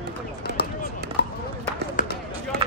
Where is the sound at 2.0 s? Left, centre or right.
Left.